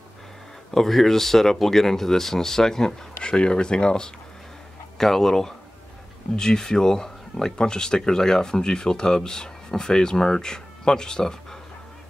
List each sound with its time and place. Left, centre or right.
0.7 s speech: centre